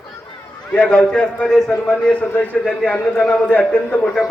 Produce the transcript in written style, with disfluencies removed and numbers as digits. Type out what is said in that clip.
या गावचे असणारे सन्माननीय सदस्य, ज्यांनी अन्नदानामध्ये अत्यंत मोठ्या.